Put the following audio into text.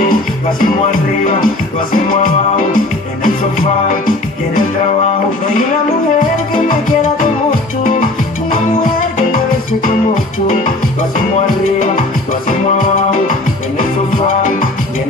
Lo hacemos arriba, lo hacemos abajo, en el sofá y en el trabajo. No hay una mujer que me quiera como tú, una mujer que me bese como tú. Lo hacemos arriba, lo hacemos abajo, en el sofá y en